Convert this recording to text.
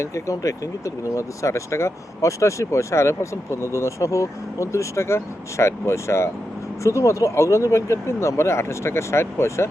Bank অ্যাকাউন্টে এক রিঙ্গিতের বিনিময় দিচ্ছে 28 টাকা 88 পয়সা, 2.5% প্রণোদনা সহ 29 টাকা 60 পয়সা। শুধুমাত্র অগ্রণী ব্যাংকের পিন নাম্বারে 28 টাকা 60 পয়সা।